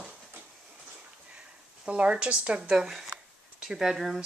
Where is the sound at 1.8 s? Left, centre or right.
Right.